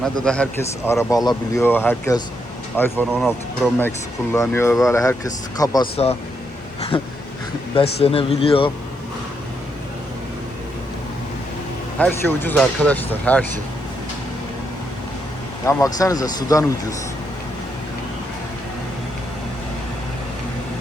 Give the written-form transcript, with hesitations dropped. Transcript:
Kanada'da herkes araba alabiliyor. Herkes iPhone 16 Pro Max kullanıyor. Böyle herkes tıka basa beslenebiliyor. Her şey ucuz arkadaşlar. Her şey. Ya baksanıza sudan ucuz.